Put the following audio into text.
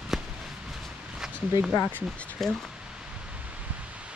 Some big rocks in this trail.